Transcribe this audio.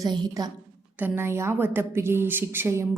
ಸಹಿತ. ತನ್ನ ಯಾವ ತಪ್ಪಿಗೆ ಈ ಶಿಕ್ಷೆ.